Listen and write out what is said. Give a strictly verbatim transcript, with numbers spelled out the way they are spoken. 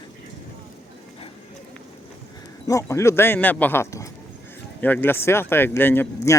Ну, людей небагато. Як для свята, як для дня.